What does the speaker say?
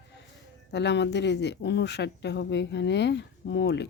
তাহলে আমাদের এই যে 59টা হবে এখানে মৌলিক।